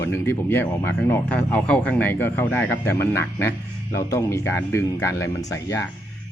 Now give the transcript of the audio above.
วนหนึ่งที่ผมแยกออกมาข้างนอก ถ้าเอาเข้าข้างในก็เข้าได้ครับ แต่มันหนักนะ เราต้องมีการดึงการอะไรมันใส่ยาก